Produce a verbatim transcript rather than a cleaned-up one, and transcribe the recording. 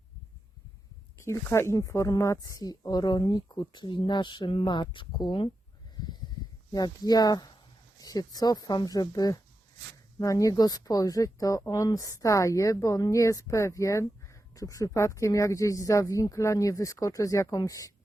Kilka informacji o Roniku, czyli naszym maczku. Jak ja się cofam, żeby na niego spojrzeć, to on staje, bo on nie jest pewien, czy przypadkiem ja gdzieś za winkla nie wyskoczę z jakąś.